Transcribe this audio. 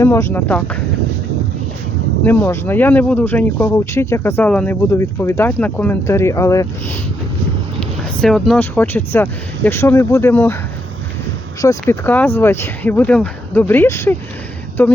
Не можна так. Не можна. Я не буду вже нікого вчити, я казала, не буду відповідати на коментарі, але все одно ж хочеться, якщо ми будемо щось підказувати і будемо добріші, то.